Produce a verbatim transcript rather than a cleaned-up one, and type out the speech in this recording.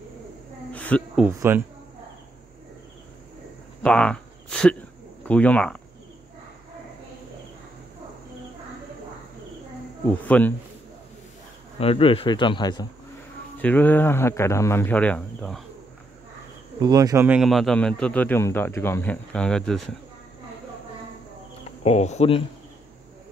十五分，八次普悠玛，五分。呃，瑞穗站牌子，其实还改的还蛮漂亮的，对吧？如果小片干嘛咱们多多点我们的这个片，感谢支持。五分。